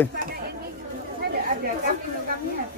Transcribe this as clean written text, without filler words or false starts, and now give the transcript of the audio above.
Pakai ini, saya ada cup itu cupnya.